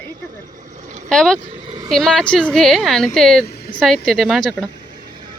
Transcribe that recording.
हे बघ, ही माचीस घे आणि ते साहित्य दे माझ्याकडं.